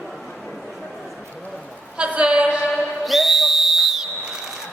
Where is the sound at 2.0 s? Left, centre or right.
Right.